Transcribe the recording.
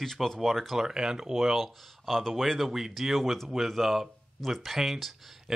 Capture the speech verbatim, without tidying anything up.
Teach both watercolor and oil. Uh, the way that we deal with, with, uh, with paint.